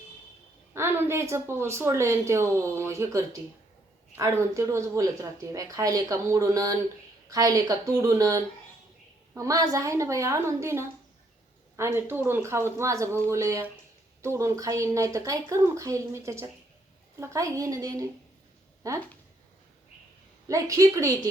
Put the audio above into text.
आणून द्यायचं सोडलं आणि ते हे करते, आडवून ते रोज बोलत राहते, बाई खायले का मोडून, खायले का तोडून. मग माझं आहे ना बाई, आणून दे ना. आम्ही तोडून खावत, माझं भंगवलं या तोडून खाईन, नाही तर काय करून खाईल मी त्याच्यात? तुला काय घेणं देणे? हा, लय खिकडी ती.